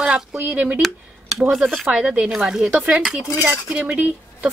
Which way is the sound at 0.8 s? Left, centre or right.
Centre.